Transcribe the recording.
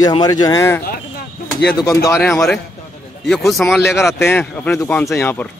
ये हमारे जो हैं ये दुकानदार हैं हमारे, ये खुद सामान लेकर आते हैं अपने दुकान से यहाँ पर।